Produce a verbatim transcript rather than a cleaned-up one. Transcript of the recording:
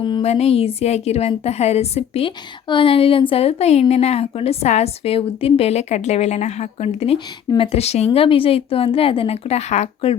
ತುಂಬಾ ಈಸಿಯಾಗಿರುವಂತಹ ರೆಸಿಪಿ. ನಾನಿಲ್ಲಿ ಒಂದು ಸ್ವಲ್ಪ ಎಣ್ಣೆನ ಹಾಕ್ಕೊಂಡು ಸಾಸಿವೆ, ಉದ್ದಿನಬೇಳೆ, ಕಡಲೆಬೇಳೆನ ಹಾಕ್ಕೊಂಡಿದ್ದೀನಿ. ನಿಮ್ಮ ಹತ್ರ ಶೇಂಗಾ ಬೀಜ ಇತ್ತು ಅಂದರೆ ಅದನ್ನು ಕೂಡ ಹಾಕ್ಕೊಳ್ಬೋದು.